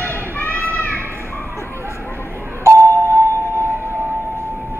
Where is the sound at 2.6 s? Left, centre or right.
Right.